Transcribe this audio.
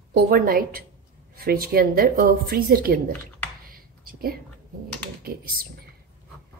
Overnight fridge के अंदर और फ्रीज़र के अंदर, ठीक है, ये इसमें।